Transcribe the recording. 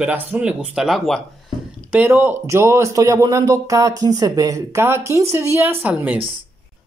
Hippeastrum le gusta el agua, pero yo estoy abonando cada 15 días al mes.